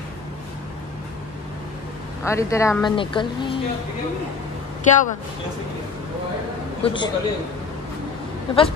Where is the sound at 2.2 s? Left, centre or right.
Centre.